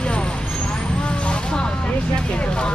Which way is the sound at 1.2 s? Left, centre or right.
Left.